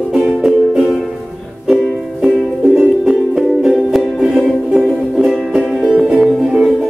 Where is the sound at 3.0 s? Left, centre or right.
Centre.